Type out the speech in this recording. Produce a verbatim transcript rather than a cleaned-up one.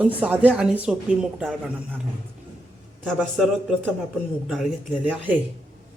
साधे आणि सोपी मूग डाळ बनवणार आहोत. त्या सर्वात प्रथम आपण मूग डाळ घेतलेली आहे.